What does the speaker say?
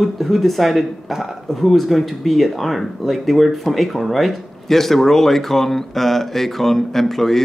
Who decided who was going to be at ARM? Like, they were from Acorn, right? Yes, they were all Acorn employees.